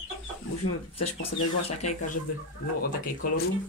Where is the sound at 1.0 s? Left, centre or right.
Left.